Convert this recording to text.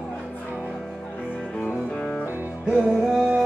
That